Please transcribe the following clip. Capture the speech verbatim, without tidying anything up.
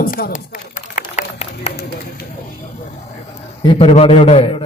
ഈ പരിപാടിയുടെ.